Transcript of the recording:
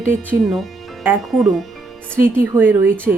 চিহ্ন এখনও স্মৃতি হয়ে রয়েছে।